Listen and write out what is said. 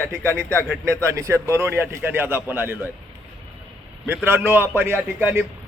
या ठिकाणी त्या घटनेचा निषेध म्हणून या ठिकाणी आज आपण आलेलो आहे. मित्रांनो, आपण या ठिकाणी.